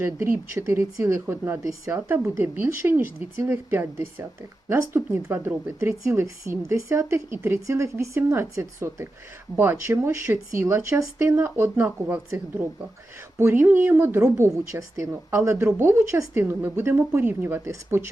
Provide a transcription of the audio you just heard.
Дріб 4,1 буде більше, ніж 2,5. Наступні два дроби 3,7 і 3,18. Бачимо, що ціла частина однакова в цих дробах. Порівнюємо дробову частину, але дробову частину ми будемо порівнювати.